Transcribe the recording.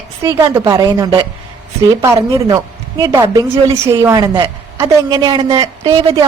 ശ്രീകാന്ത് പറയുന്നുണ്ട്. ശ്രീ പറഞ്ഞിരുന്നു നീ ഡബ്ബിംഗ് ജോലി ചെയ്യുവാണെന്ന്. അതെങ്ങനെയാണെന്ന് രേവതി.